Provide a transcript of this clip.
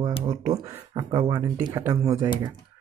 हुआ हो तो आपका वारंटी ख़त्म हो जाएगा।